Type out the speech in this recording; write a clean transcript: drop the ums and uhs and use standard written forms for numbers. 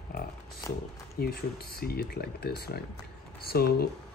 So you should see it like this, right? So